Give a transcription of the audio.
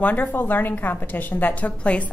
Wonderful learning competition that took place